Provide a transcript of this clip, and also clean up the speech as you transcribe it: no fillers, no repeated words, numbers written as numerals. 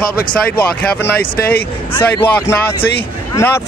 Public sidewalk. Have a nice day, sidewalk Nazi. Not.